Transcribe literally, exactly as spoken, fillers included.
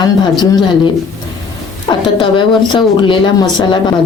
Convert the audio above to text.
भाजून झाले. आता तव्यावरचा उरलेला मसाला.